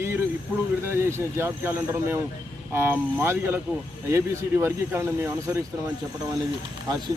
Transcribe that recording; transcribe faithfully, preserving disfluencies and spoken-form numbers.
మీరు ఇప్పుడు విడుదల చేసిన జాబ్ క్యాలెండర్ మేము ఆ మాదిగలకు A B C D వర్గీకరణ మేము అనుసరిస్తున్నామని చెప్పడం అనేది హర్షించ.